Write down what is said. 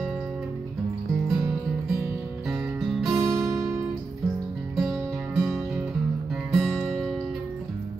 (no speech)